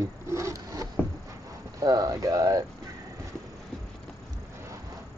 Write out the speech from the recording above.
I got.